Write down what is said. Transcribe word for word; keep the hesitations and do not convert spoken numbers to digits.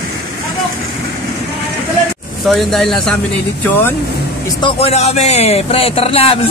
So yun, dahil nasa amin ay lechon, stock na kami. Pre, tara na.